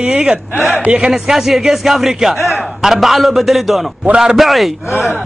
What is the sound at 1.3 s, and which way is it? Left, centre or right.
Speech, centre.